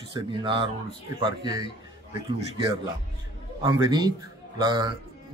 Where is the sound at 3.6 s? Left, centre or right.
Centre.